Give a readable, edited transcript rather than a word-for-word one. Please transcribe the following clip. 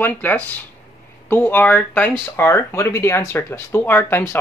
One class, 2r times r. What will be the answer, class? 2r times